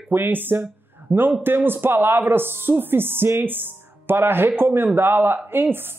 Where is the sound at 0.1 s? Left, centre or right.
Right.